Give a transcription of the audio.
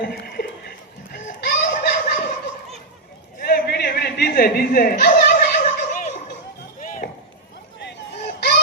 ஏய், video video, DJ DJ.